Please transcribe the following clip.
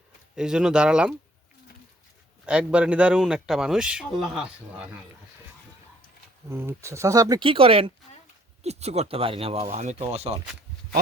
এই জন্য দাঁড়ালাম। একবারে নিদারুণ একটা মানুষ। আল্লাহ সুবহানাল্লাহ। আচ্ছা চাচা, আপনি কি করেন? কিচ্ছু করতে পারি না বাবা, আমি তো অসল।